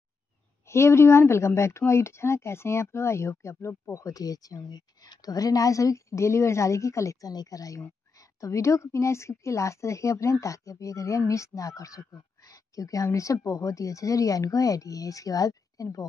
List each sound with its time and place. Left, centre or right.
0.7 s speech: left